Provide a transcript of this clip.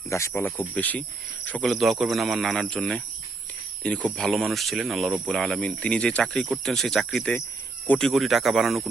গাছপালা খুব বেশি। সকলে দোয়া করবেন আমার নানার জন্যে। তিনি খুব ভালো মানুষ ছিলেন। আল্লাহ রব্বুল আলামিন, তিনি যে চাকরি করতেন সেই চাকরিতে কোটি কোটি টাকা বানানো।